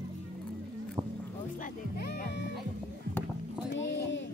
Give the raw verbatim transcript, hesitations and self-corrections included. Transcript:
हौसला दिएको।